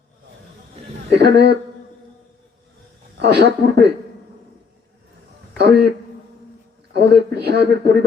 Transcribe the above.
এখানে আসার পূর্বে আমি আমাদের পীর সাহেবের পরিবার।